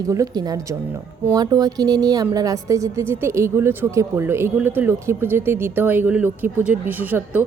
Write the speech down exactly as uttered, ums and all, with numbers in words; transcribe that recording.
এগুলো কেনার জন্য। মোয়া টোয়া কিনে নিয়ে আমরা রাস্তায় যেতে যেতে এইগুলো চোখে পড়লো। এগুলো তো লক্ষ্মী পুজোতে দিতে হয়, এগুলো লক্ষ্মী পুজোর বিশেষত্ব।